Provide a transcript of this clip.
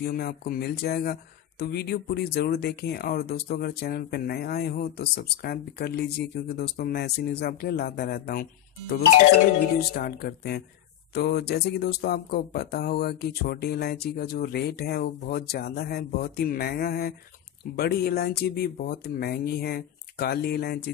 Video में आपको मिल जाएगा। तो वीडियो पूरी ज़रूर देखें और दोस्तों अगर चैनल पर नए आए हो तो सब्सक्राइब भी कर लीजिए, क्योंकि दोस्तों मैं ऐसी न्यूज़ आपके लिए लाता रहता हूँ। तो दोस्तों चलिए वीडियो स्टार्ट करते हैं। तो जैसे कि दोस्तों आपको पता होगा कि छोटी इलायची का जो रेट है वो बहुत ज़्यादा है, बहुत ही महंगा है। बड़ी इलायची भी बहुत महंगी है, काली इलायची।